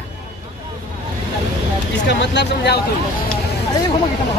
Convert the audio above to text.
इसका मतलब समझाओ तुम।